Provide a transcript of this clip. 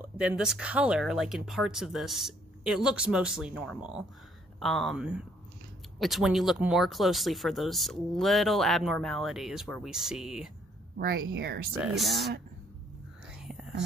Then this color, like in parts of this, it looks mostly normal. It's when you look more closely for those little abnormalities where we see right here. See this. That? Yes.